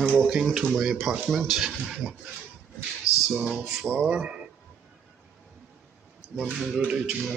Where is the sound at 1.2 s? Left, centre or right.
Centre.